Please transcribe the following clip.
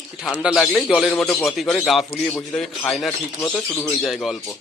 ঠান্ডা লাগলেই জলের মতো পতি করে গা ফুলিয়ে বসে থাকে, খায় না ঠিক মতো, শুরু হয়ে যায় গল্প।